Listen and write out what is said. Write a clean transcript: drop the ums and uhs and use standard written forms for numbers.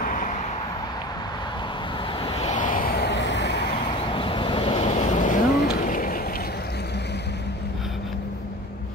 There we go.